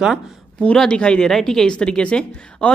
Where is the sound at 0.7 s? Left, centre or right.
Centre.